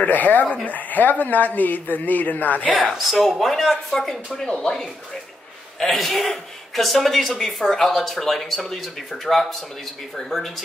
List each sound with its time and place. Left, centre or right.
0.0 s speech: left
3.1 s a man's voice: centre